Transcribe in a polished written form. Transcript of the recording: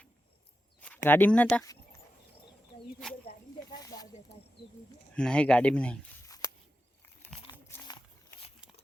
ગાડીમાં નતા? નહીં, ગાડીમાં નહીં.